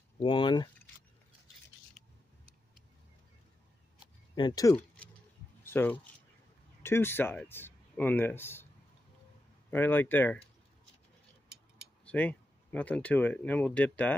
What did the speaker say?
One and two. So two sides on this, right like there. See, nothing to it. And then we'll dip that.